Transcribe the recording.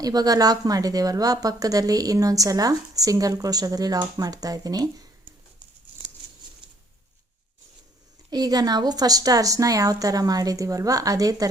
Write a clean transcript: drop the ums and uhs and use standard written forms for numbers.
ಇವಾಗ ಲಾಕ್ ಮಾಡಿದ್ದೇವಲ್ವ, ಪಕ್ಕದಲ್ಲಿ ಇನ್ನೊಂದು ಸಲ ಸಿಂಗಲ್ ಕ್ರೋಶದಲ್ಲಿ ಲಾಕ್ ಮಾಡ್ತಾ ಇದ್ದೀನಿ. ಈಗ ನಾವು ಫಸ್ಟ್ ಆರ್ಚ್ನ ಯಾವ ಥರ ಮಾಡಿದ್ದೀವಲ್ವ ಅದೇ ಥರ.